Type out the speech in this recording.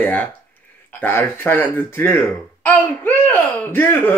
Yeah. That I was trying not to drill. Oh, drill! Drill!